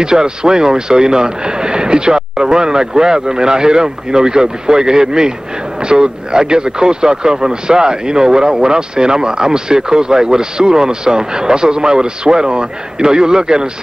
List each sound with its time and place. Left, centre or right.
0.0 s speech: right